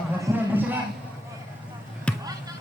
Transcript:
Dipersilakan.